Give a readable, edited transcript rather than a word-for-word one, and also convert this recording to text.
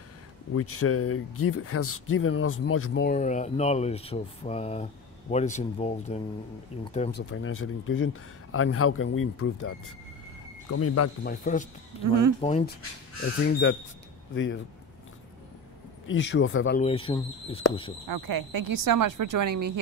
Which has given us much more knowledge of what is involved in terms of financial inclusion and how can we improve that. Coming back to my point, I think that the issue of evaluation is crucial. Okay, thank you so much for joining me here.